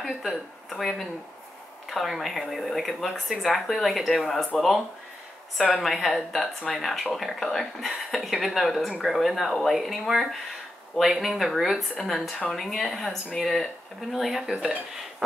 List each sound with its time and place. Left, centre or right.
0.2 s speech: centre